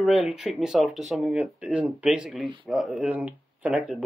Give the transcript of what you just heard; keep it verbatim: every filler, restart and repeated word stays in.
Rarely treat myself to something that isn't basically uh, isn't connected.